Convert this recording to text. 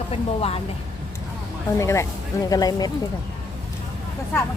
เป็นเบาหวานเลย เอานี่ก็ได้นี่ก็ไรเม็ดที่ค่ะ รสชาติมัน